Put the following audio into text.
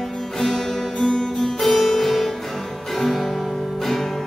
(no speech)